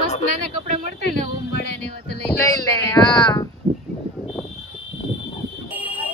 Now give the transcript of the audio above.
મસ્ત નાના કપડા મળતા ને ઓમ વાળા ને એવા તો લઈ લઈ લે, હા.